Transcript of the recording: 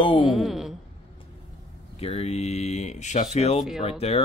Gary Sheffield, right there.